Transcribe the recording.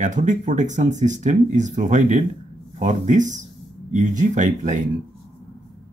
Cathodic protection system is provided for this UG pipeline.